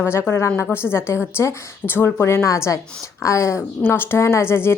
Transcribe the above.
ভাজা করে রান্না করছে যাতে হচ্ছে ঝোল পড়ে না যায় আর নষ্ট হয়ে না যায়।